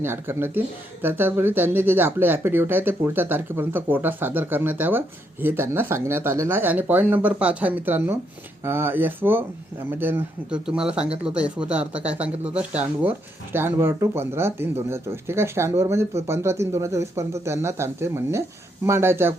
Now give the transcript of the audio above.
Add करण्यात येईल. त्याच्याबरोबर त्यांनी जे जे आपले ॲफिडेविट आहे ते पुढच्या तारखेपर्यंत कोर्टात सादर करण्यात यावं, हे त्यांना सांगण्यात आलेलं आहे. आणि पॉईंट नंबर 5 आहे मित्रांनो, SO म्हणजे तो तुम्हाला सांगितलं होतं, SOचा अर्थ काय सांगितलं होतं? Stand over to 15/3/2024. ठीक आहे. स्टँड ओव्हर म्हणजे 15/3/2024पर्यंत त्यांना त्यांचे म्हणणे मांडायचे आहे.